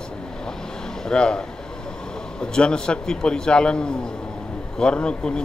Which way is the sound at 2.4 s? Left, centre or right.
Left.